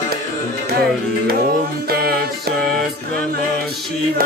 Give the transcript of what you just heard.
Hari Om Tat Sat Namah Shivaya.